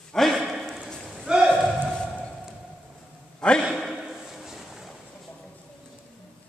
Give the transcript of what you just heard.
はい。はい。